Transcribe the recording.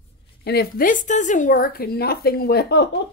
And if this doesn't work, nothing will.